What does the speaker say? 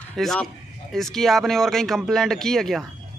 इसकी आपने और कहीं कंप्लेंट की है क्या?